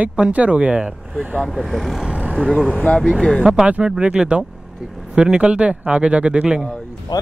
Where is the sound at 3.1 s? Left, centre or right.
Centre.